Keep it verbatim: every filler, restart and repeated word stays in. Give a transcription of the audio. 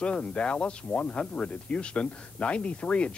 And Dallas, one hundred at Houston, ninety-three at